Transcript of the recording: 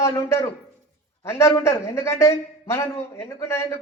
వాళ్ళు ఉంటారు, అందరూ ఉంటారు. ఎందుకంటే మనను ఎన్నుకున్నందుకు.